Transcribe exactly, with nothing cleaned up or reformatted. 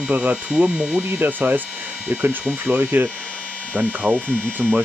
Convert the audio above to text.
Temperaturmodi, das heißt, ihr könnt Schrumpfschläuche dann kaufen, die zum Beispiel